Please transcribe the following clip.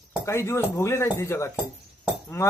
काही दिवस भोगले नाहीत हे जगातले.